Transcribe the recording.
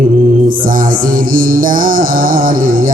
ইনসা ইল্লা।